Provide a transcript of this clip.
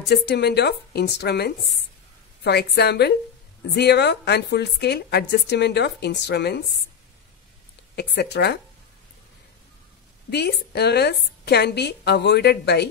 Adjustment of instruments. For example, zero and full scale adjustment of instruments, etc. These errors can be avoided by